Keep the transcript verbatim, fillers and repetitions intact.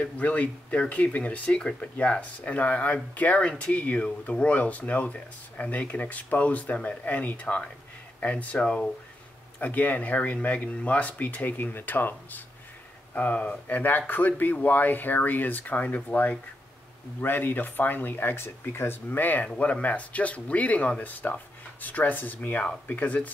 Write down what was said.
It really, they're keeping it a secret, but yes. And I, I guarantee you the royals know this, and they can expose them at any time. And so, again, Harry and Meghan must be taking the Tums. Uh, and that could be why Harry is kind of like ready to finally exit, because, man, what a mess. Just reading on this stuff stresses me out, because it's